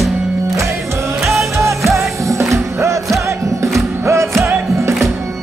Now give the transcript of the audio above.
Amen and attack, attack, attack.